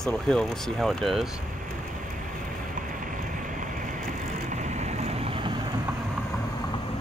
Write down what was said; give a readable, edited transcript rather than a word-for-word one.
Little hill, we'll see how it does.